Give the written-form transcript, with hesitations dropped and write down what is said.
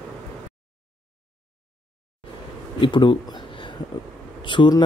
ఇప్పుడు చూర్ణ.